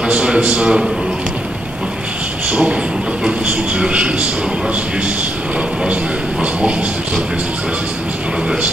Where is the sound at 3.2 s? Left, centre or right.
Right.